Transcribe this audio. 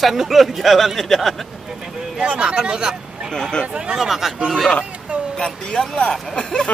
Dulu di jalannya jangan. Lu nggak makan, botak? Lu nggak makan? Enggak. Gantian lah.